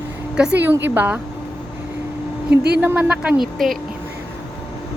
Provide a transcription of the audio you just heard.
Kasi yung iba, hindi naman nakangiti.